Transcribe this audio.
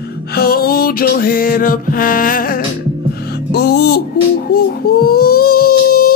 Hold your head up high. Ooh, ooh, ooh, ooh.